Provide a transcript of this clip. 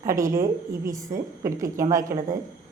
അടിയിൽ ഈ പീസ് പിടിപ്പിക്കാൻ ബാക്കിയുള്ളത്.